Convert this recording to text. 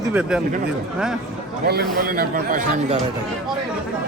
দিবে, দেন, দিবে। হ্যাঁ। বলেন বলেন, আপনার পাশে আমি দাঁড়ায় থাকি।